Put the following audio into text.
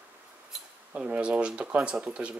Możemy ją założyć do końca tutaj, żeby